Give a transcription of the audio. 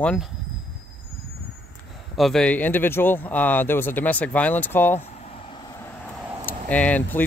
One of a individual, there was a domestic violence call, and police.